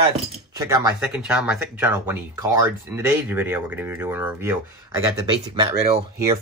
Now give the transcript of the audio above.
Guys, check out my second channel. My second channel, Wendy Cards. In today's video, we're going to be doing a review. I got the basic Matt Riddle here.